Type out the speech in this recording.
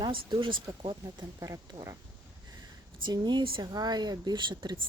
У нас дуже спекотна температура. В тіні сягає більше 30.